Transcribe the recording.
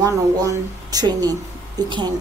One-on-one training. You can